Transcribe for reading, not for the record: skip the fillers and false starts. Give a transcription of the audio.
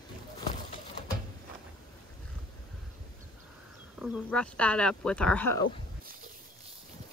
We'll rough that up with our hoe.